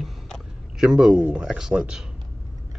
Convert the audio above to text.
Jimbo, excellent.